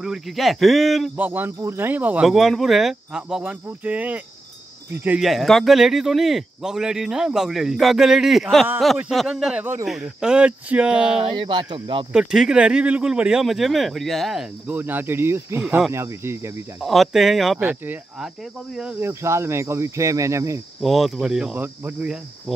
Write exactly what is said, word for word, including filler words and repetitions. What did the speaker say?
की क्या फिर भगवानपुर नहीं, भगवान भगवानपुर है। हाँ, भगवानपुर से पीछे ही है। गागलहेड़ी तो नहीं? गगलेडी ना, गगलेडी। गागलहेड़ी। हाँ, उसी के अंदर है वो रोड। अच्छा, ये बात तो तो ठीक रह रही, बिल्कुल बढ़िया मजे में। बढ़िया है, दो नाटड़ी उसकी। हाँ। अपने आप ही ठीक है बेचारी। आते हैं यहाँ पे? आते आते कभी एक साल में, कभी छह महीने में। बहुत बढ़िया, बहुत बढ़िया।